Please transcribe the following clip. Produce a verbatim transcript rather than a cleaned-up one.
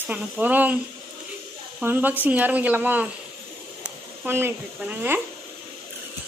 பண்ண போகிறோம். அன்பாக்சிங் ஆரம்பிக்கலாமா? One minute wait பண்ணுங்க.